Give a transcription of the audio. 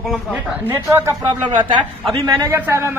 Network का problem रहता है। अभी मैनेजर साहब है।